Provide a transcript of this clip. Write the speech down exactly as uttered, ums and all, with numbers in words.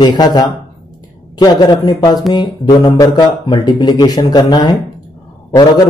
देखा था कि अगर अपने पास में दो नंबर का मल्टीप्लिकेशन करना है और अगर।